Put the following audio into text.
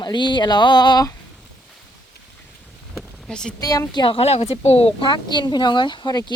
อลีอะลอ ก็สิเตรียมเกี่ยวเขาแล้วก็สิปลูกผักกินพี่น้องเอ้ยพอได้กิน